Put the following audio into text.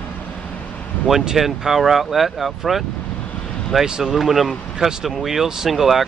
110 power outlet out front. Nice aluminum custom wheels, single axle.